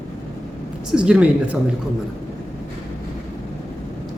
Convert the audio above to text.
Siz girmeyin net ameli konulara.